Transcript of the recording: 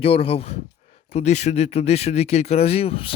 Дьоргав туди-сюди, туди-сюди кілька разів.